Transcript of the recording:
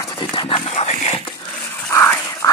It and I'm loving it. I